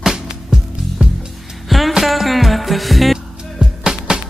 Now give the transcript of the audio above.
I'm talking about the.